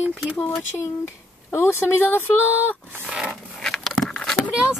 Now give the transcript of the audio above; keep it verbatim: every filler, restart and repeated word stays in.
People watching. Oh, somebody's on the floor. Somebody else.